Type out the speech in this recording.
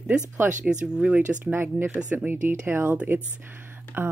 This plush is really just magnificently detailed. It's